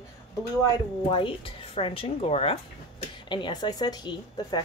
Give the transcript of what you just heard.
Blue-eyed white French Angora. And yes, I said he. The fact